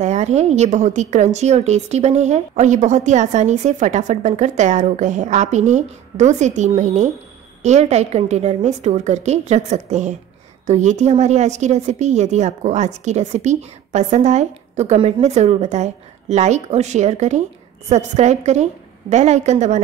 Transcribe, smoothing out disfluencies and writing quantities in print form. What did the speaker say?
तैयार है। ये बहुत ही क्रंची और टेस्टी बने हैं और ये बहुत ही आसानी से फटाफट बनकर तैयार हो गए हैं। आप इन्हें 2 से 3 महीने air tight container में स्टोर करके रख सकते हैं। तो ये थी हमारी आज की रेसिपी। यदि आपको आज की रेसिपी पसंद आए तो कमेंट में ज़रूर बताएं। लाइक और शेयर करें, सब्सक्राइब करें, बेल आइकन दबाना।